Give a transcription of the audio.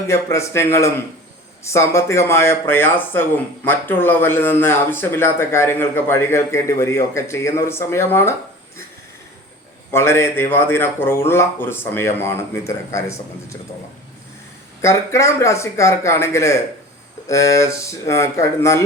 പ്രശ്നങ്ങളും സാമ്പത്തികമായ പ്രയാസവും മറ്റുള്ളവരിൽ നിന്ന് ആവശ്യമില്ലാത്ത കാര്യങ്ങൾക്ക് പഴി കേൾക്കേണ്ടി വരികയൊക്കെ ചെയ്യുന്ന ഒരു സമയമാണ്. വളരെ ദൈവാധീനക്കുറവുള്ള ഒരു സമയമാണ് മിഥുനക്കാരെ സംബന്ധിച്ചിടത്തോളം. കർക്കിടകം രാശിക്കാർക്കാണെങ്കിൽ നല്ല